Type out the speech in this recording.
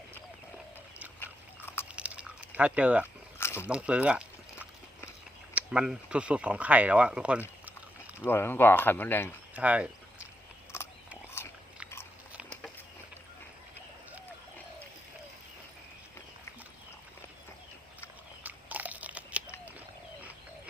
ถ้าเจออะผมต้องซื้ออะ มันสุดๆของไข่แล้วอะทุกคน อร่อยยิ่งกว่าไข่มดแดง ใช่